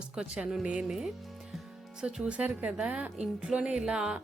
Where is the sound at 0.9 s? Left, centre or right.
Centre.